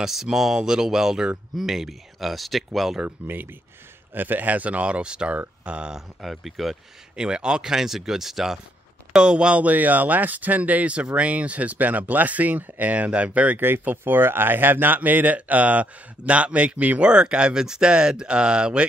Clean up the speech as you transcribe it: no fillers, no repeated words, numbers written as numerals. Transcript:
A small little welder, maybe. A stick welder, maybe. If it has an auto start, it'd be good. Anyway, all kinds of good stuff. So while the last 10 days of rains has been a blessing, and I'm very grateful for it, I have not made it not make me work. I've instead